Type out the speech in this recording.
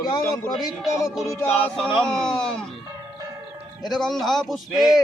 পবিত্রম কুরু চাসনম। এত গন্ধ পুষ্পে।